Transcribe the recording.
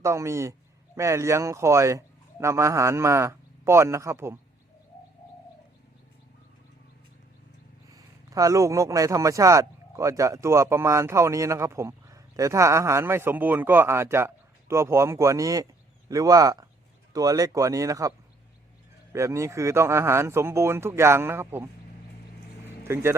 ต้องมีแม่เลี้ยงคอยนำอาหารมาป้อนนะครับผม ถ้าลูกนกในธรรมชาติก็จะตัวประมาณเท่านี้นะครับผม แต่ถ้าอาหารไม่สมบูรณ์ก็อาจจะตัวผอมกว่านี้ หรือว่า ตัวเล็กกว่านี้นะครับ แบบนี้คือต้องอาหารสมบูรณ์ทุกอย่างนะครับผม ถึงจะ